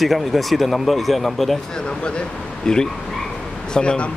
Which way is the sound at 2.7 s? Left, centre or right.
Centre.